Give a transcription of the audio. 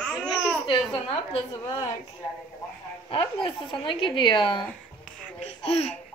Gülmek istiyorsan ablası bak. Ablası sana gülüyor.